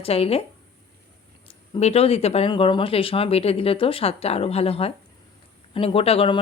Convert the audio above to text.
চাইলে বেটেও দিতে পারেন গরম মশলা, এই সময় বেটে দিলে তো স্বাদটা আরও ভালো হয়, মানে গোটা গরম।